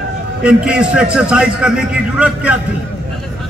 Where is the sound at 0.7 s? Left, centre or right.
Centre.